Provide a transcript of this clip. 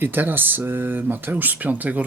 I teraz Mateusz z 5.